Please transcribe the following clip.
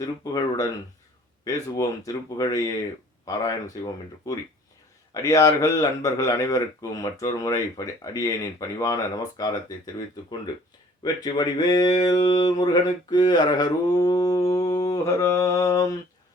திருப்புகழுடன் பேசுவோம், திருப்புகழையே பாராயணம் செய்வோம் என்று கூறி அடியார்கள் அன்பர்கள் அனைவருக்கும் மற்றொரு முறை அடியேனின் பணிவான நமஸ்காரத்தை தெரிவித்துக் கொண்டு வெற்றி வடிவேல் முருகனுக்கு அரகரூஹராம்.